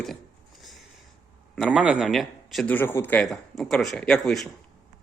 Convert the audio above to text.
Нормально знав, ні? Чи дуже хутко это? Ну, короче, як вийшло.